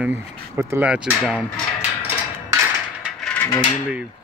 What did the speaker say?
And put the latches down when you leave.